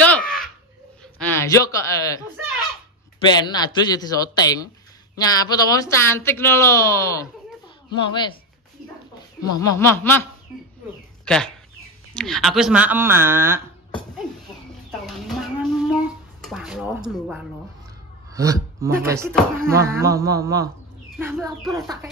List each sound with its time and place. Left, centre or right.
0.0 s a sound: centre
1.2 s speech: centre
3.3 s speech: centre
9.4 s speech: centre
12.1 s speech: centre
14.9 s chicken: centre
16.3 s speech: centre
19.6 s a sound: centre
21.2 s speech: centre